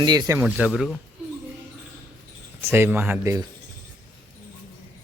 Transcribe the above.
મંદિર છે મોટ જબરું. જય મહાદેવ.